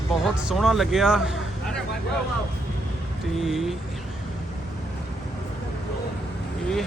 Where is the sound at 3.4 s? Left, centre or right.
Centre.